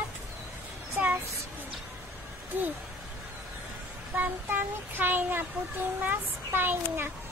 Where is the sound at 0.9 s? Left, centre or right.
Right.